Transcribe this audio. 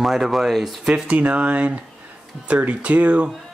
My device 5932.